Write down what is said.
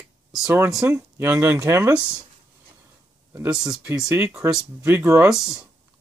Sorensen, Young Gun Canvas. And this is PC, Chris Bigras.